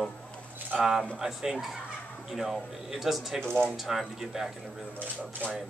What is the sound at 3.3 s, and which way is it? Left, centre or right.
Speech, centre.